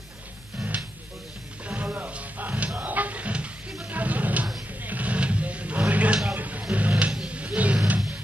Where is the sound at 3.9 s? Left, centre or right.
Right.